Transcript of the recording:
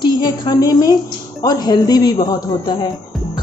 है खाने में और हेल्दी भी बहुत होता है।